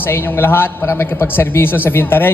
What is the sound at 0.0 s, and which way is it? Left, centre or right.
A man's voice, left.